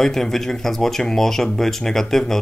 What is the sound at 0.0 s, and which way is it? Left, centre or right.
Speech, centre.